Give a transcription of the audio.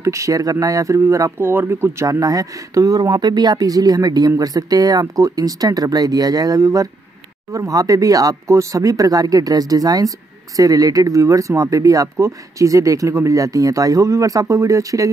Share करना है या फिर व्यूअर आपको और भी कुछ जानना है तो व्यूअर वहाँ पे भी आप इजीली हमें डीएम कर सकते हैं, आपको इंस्टेंट रिप्लाई दिया जाएगा व्यूअर। वहाँ पे भी आपको सभी प्रकार के ड्रेस डिज़ाइंस से रिलेटेड व्यूअर्स वहाँ पे भी आपको चीज़ें देखने को मिल जाती हैं। तो I hope viewers आपको वीडियो अच्छी लगी।